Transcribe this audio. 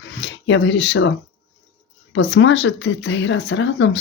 Я вирішила посмажити цей раз разом.